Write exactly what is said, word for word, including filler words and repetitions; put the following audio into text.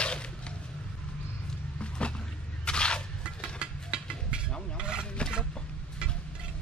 Nhõng nhõng lấy cái, lấy cái đúc.